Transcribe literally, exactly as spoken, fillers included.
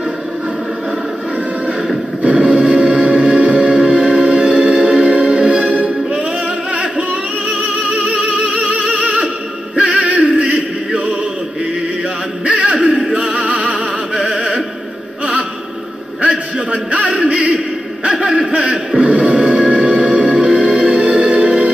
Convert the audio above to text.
Come tu che rifiuti a mia brame, ah, peggio dannarmi è per te.